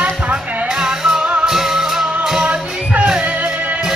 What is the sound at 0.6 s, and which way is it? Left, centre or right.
Music, centre.